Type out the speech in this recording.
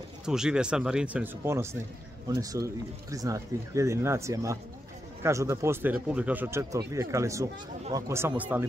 Tu žive San Marinci, oni su ponosni, oni su priznati Ujedinjenim nacijama. Kažu da postoji republika još od 4. vijeka, ali su ovako samostalni.